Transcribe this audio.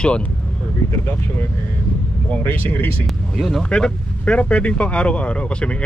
For weight reduction and mukhang racing racing. Oh, yun, no? Pero pwedeng pang araw-araw kasi may